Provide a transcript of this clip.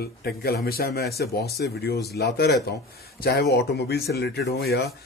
technical हमेशा मैं ऐसे बहुत से वीडियोस लाता रहता हूं, चाहे वो ऑटोमोबाइल से रिलेटेड हो या